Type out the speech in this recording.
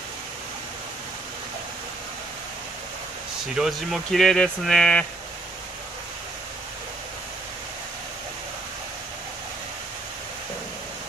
白地も綺麗ですね。